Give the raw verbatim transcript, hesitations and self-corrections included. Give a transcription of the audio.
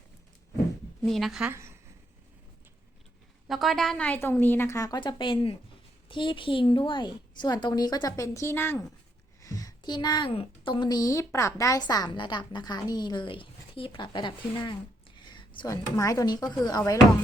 นี่นะคะ แล้วก็ด้านในตรงนี้นะคะก็จะเป็น ที่พิงด้วย ส่วนตรงนี้ก็จะเป็นที่นั่ง ที่นั่งตรงนี้ปรับได้ สาม ระดับนะคะ นี่เลยที่ปรับระดับที่นั่ง ส่วนไม้ตัวนี้ก็คือเอาไว้รอง